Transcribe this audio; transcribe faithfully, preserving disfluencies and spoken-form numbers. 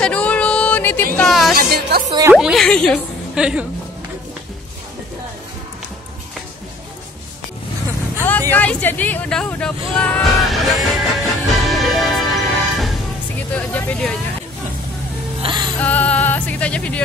Dulu nitip tas. Ambil tas ya. Iya, iya. Ayo. Halo guys, jadi udah udah pulang. Udah segitu aja videonya. Uh, segitu aja video.